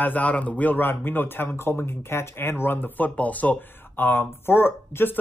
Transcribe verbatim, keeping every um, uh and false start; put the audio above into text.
Out on the wheel route, and we know Tevin Coleman can catch and run the football. So um, for just